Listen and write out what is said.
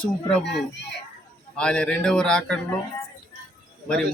ప్రభు ఆయన రెండవ రాకడలో మరి.